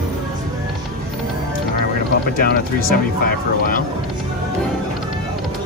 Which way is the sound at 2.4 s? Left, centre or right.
Left.